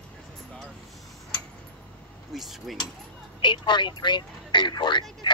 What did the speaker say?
We swing. 843. 840.